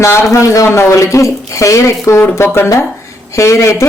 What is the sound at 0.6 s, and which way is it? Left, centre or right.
Speech, left.